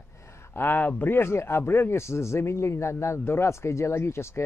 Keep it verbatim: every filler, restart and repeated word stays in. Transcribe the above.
А Брежнев, а Брежнев заменили на, на дурацкое идеологическое.